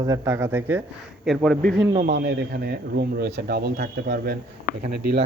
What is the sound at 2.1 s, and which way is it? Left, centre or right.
Speech, right.